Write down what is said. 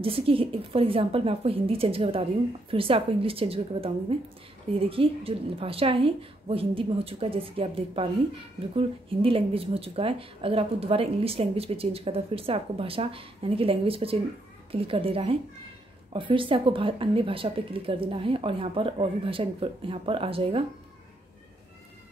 जैसे कि for example मैं आपको हिंदी चेंज कर बता रही हूँ, फिर से आपको इंग्लिश चेंज करके बताऊँगी मैं। तो ये देखिए जो भाषा है वो हिंदी में हो चुका है, जैसे कि आप देख पा रहे हैं बिल्कुल हिंदी लैंग्वेज में हो चुका है। अगर आपको दोबारा इंग्लिश लैंग्वेज पे चेंज करना है फिर से आपको भाषा यानी कि लैंग्वेज पर चेंज क्लिक कर देना है और फिर से आपको अन्य भाषा पे क्लिक कर देना है और यहाँ पर और भी भाषा यहाँ पर आ जाएगा।